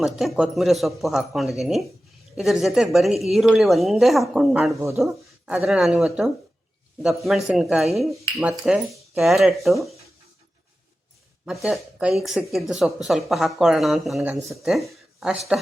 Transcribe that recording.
ಮತ್ತು ಕೊತ್ತಂಬರಿ ಸೊಪ್ಪು ಹಾಕ್ಕೊಂಡಿದ್ದೀನಿ. ಇದ್ರ ಜೊತೆಗೆ ಬರೀ ಈರುಳ್ಳಿ ಒಂದೇ ಹಾಕ್ಕೊಂಡು ಮಾಡ್ಬೋದು. ಆದರೆ ನಾನಿವತ್ತು ದಪ್ಪ ಮೆಣಸಿನ್ಕಾಯಿ ಮತ್ತು ಕ್ಯಾರೆಟು ಮತ್ತು ಕೈಗೆ ಸಿಕ್ಕಿದ್ದು ಸೊಪ್ಪು ಸ್ವಲ್ಪ ಹಾಕ್ಕೊಳ್ಳೋಣ ಅಂತ ನನಗನ್ಸುತ್ತೆ. ಅಷ್ಟು.